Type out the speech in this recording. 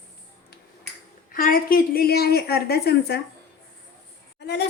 हळद घेतलेली आहे अर्धा चमचा. आलं.